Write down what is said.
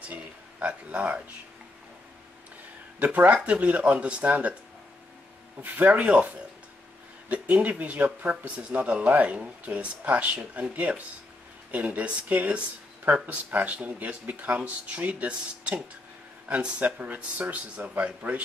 At large. The proactive leader understands that very often the individual purpose is not aligned to his passion and gifts. In this case, purpose, passion, and gifts becomes three distinct and separate sources of vibration.